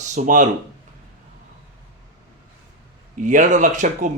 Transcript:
ಸುಮಾರು 2 ಲಕ್ಷಕ್ಕೂ.